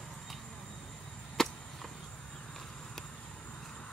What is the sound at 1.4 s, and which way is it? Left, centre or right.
Chop, centre.